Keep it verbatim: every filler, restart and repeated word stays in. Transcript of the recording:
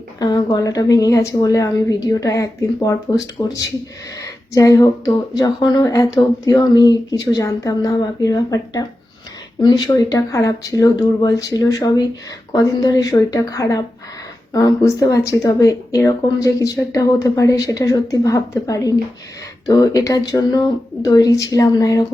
গলাটা ভেঙে গেছে বলে আমি ভিডিওটা একদিন পর পোস্ট করছি। যাই হোক, তো যখনও এত অবধিও আমি কিছু জানতাম না বাপির ব্যাপারটা। এমনি শরীরটা খারাপ ছিল, দুর্বল ছিল, সবই কদিন ধরে শরীরটা খারাপ বুঝতে পারছি, তবে এরকম যে কিছু একটা হতে পারে সেটা সত্যি ভাবতে পারিনি। তো এটার জন্য তৈরি ছিলাম না এরকম।